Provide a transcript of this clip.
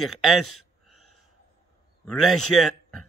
S. W lesie.